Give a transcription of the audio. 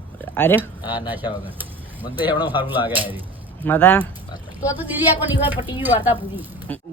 અરે. હા, નાશા વગર મને તો એમણે સારું લાગે હારી. માતા. તો તો દિલ્હી આખો નિભાઈ પટી ગયું, વાર્તા પૂરી.